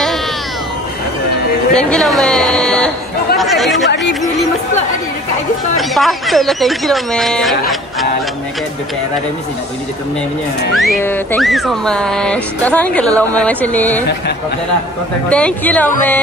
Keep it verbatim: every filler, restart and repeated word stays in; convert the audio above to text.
Thank you, Lokman. Oh, pasal dia buat review lima slot tadi dekat I G story. Patutlah, thank you, Lokman. Ah, Lokman kan dekat era dia mesti nak tunjuk dia kemen punya. Ya, thank you so much. Tak sangka lah Lokman macam ni. Konten lah, konten. Thank you, Lokman.